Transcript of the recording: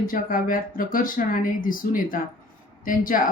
त्यांच्या काव्यात प्रकर्षाने दिसून येतात. त्यांच्या.